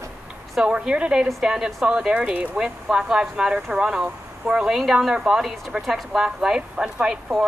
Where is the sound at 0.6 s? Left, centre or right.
Centre.